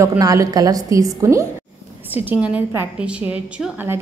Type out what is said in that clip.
ఒక 4 కలర్స్ తీసుకుని స్టిచ్చింగ్ అనేది ప్రాక్టీస్ చేయొచ్చు. అలాగే.